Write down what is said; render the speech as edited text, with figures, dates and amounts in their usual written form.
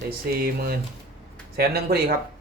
ได้40,000 100,000พอดีครับ